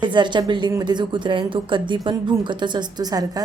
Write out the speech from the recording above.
शेजारच्या बिल्डिंगमध्ये जो कुत्रा आहे तो कधी पण भुंकतच असतो सारखा.